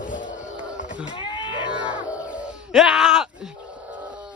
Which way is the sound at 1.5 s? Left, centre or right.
Centre.